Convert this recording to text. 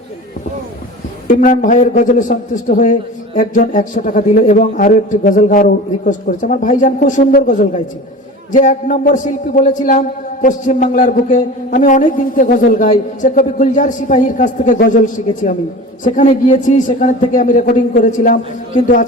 ইমরান ভাইয়ের গজলে সন্তুষ্ট হয়ে একজন 100 টাকা দিল এবং আরও একটি গজল গাওয়ার রিকোয়েস্ট করেছে। আমার ভাইজান খুব সুন্দর গজল গাইছে। যে এক নম্বর শিল্পী বলেছিলাম পশ্চিম বাংলার বুকে, আমি অনেক দিন থেকে গজল গাই, সে কবি গুলজার সিপাহীর কাছ থেকে গজল শিখেছি আমি। সেখানে গিয়েছি, সেখানে থেকে আমি রেকর্ডিং করেছিলাম, কিন্তু।